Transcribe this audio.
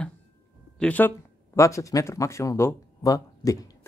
920 метров максимум до воды.